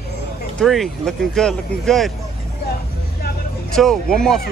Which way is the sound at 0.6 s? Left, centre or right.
Centre.